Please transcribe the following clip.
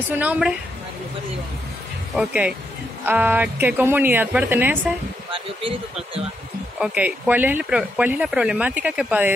¿Su nombre? Marilú Perdigón. Ok. ¿A qué comunidad pertenece? Barrio Píritu, Parte Baja. Ok. ¿Cuál es la problemática que padece?